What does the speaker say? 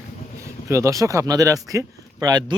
প্রিয় দর্শক, আপনাদের আজকে প্রায় 2